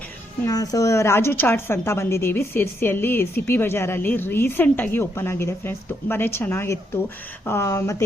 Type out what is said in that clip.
So Raju chaats ಅಂತ ಬಂದಿದ್ದೀವಿ ಸಿರ್ಸಿಯಲ್ಲಿ, CP ಬಜಾರಲ್ಲಿ. ರೀಸೆಂಟಾಗಿ ಓಪನ್ ಆಗಿದೆ ಫ್ರೆಂಡ್ಸ್. ತುಂಬಾ ಚೆನ್ನಾಗಿತ್ತು. ಮತ್ತು.